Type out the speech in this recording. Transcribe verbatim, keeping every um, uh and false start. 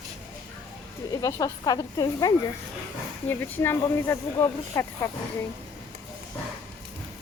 Ty weszłaś w kadr, to już będziesz. Nie wycinam, bo mi za długo obróbka trwa później.